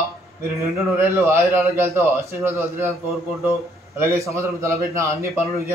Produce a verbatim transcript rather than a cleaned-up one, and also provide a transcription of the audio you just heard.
మీరు నిండు నూరేళ్లు ఆయురారోగ్యాలతో అష్టైశ్వర్యాలతో వర్ధిల్లాలని కోరుకుంటూ, అలాగే సంవత్సరం తలపెట్టిన అన్ని పనులు విజయం.